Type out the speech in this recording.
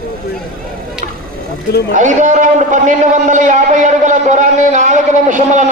ఐదో రౌండ్ 1250 అడుగుల దూరాన్ని 4 నిమిషముల.